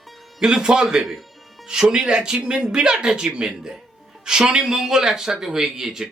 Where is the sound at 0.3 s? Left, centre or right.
Centre.